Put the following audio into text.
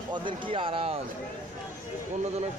ওদের কি আরাম, অন্য জনের।